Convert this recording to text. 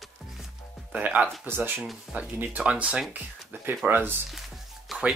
At the position that you need to unsync, the paper is quite